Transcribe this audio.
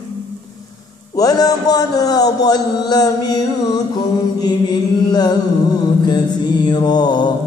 ولقد أضل منكم جبلا كثيرا.